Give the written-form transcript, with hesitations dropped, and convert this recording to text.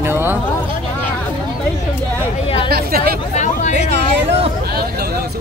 Nữa. Bây giờ lên.